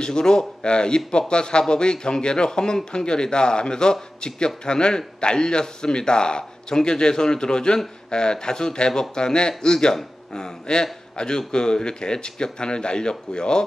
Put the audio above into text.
식으로 입법과 사법의 경계를 허문 판결이다 하면서 직격탄을 날렸습니다. 전교조의 손을 들어준 다수 대법관의 의견에 아주 이렇게 직격탄을 날렸고요.